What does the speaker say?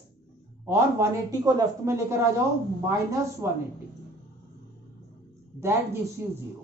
और 180 को लेफ्ट में लेकर आ जाओ, minus 180, that gives you 0।